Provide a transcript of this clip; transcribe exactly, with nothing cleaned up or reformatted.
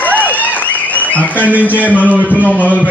అక్కడి నుంచే మనం విప్లవం మొదలు.